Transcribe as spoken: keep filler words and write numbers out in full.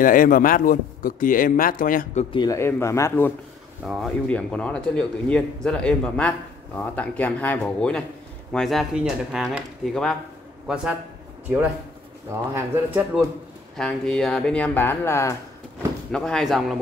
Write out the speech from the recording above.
Là êm và mát luôn, cực kỳ êm mát các bác nhá, cực kỳ là êm và mát luôn. Đó, ưu điểm của nó là chất liệu tự nhiên, rất là êm và mát. Đó, tặng kèm hai vỏ gối này. Ngoài ra khi nhận được hàng ấy thì các bác quan sát chiếu đây. Đó, hàng rất là chất luôn. Hàng thì bên em bán là nó có hai dòng là.